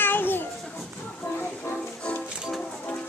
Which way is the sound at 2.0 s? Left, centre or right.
Centre.